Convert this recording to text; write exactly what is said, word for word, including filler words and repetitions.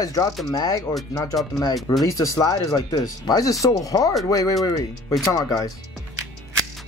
Drop the mag or not drop the mag, release the slide is like this. Why is it so hard? Wait, wait, wait, wait. Wait, time out, guys.